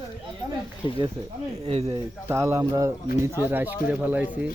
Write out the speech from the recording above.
ঠিক আছে, এই যে তাল আমরা নিচে রাইস করে ফেলাইছি।